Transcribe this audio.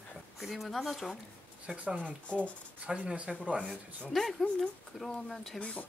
그림은 하나죠. 색상은 꼭 사진의 색으로 안 해도 되죠? 네, 그럼요. 그러면 재미가